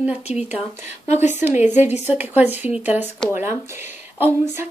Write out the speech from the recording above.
Attività, ma questo mese, visto che è quasi finita la scuola, ho un sacco.